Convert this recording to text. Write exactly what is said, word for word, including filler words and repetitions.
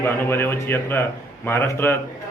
भानोबा देवाची यात्रा महाराष्ट्रात.